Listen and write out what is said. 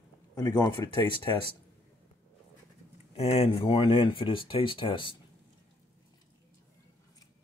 Let me go in for the taste test. And going in for this taste test.